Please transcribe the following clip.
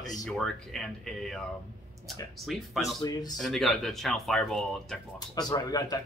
A York and a sleeve, final sleeves. And then they got the Channel Fireball deck box. That's right, we got a deck.